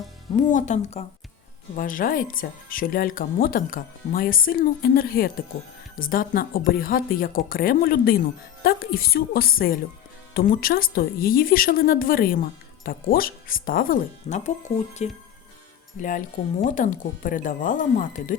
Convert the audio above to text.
Мотанка. Вважається, що лялька-мотанка має сильну енергетику, здатна оберігати як окрему людину, так і всю оселю. Тому часто її вішали над дверима, також ставили на покутті. Ляльку-мотанку передавала мати.